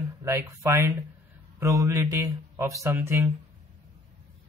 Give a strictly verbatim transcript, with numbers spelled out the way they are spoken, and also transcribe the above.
Like find probability of something.